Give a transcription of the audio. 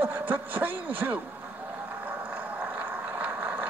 To change you.